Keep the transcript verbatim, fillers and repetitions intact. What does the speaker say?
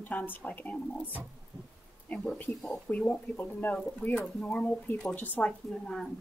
Sometimes like animals. And we're people. We want people to know that we are normal people, just like you and I.